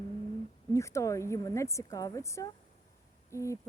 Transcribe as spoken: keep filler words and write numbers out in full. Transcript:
Ніхто їм не цікавиться. І